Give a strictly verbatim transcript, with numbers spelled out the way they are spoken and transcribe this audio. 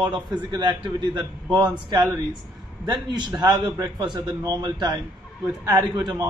Of physical activity that burns calories, then you should have your breakfast at the normal time with adequate amount.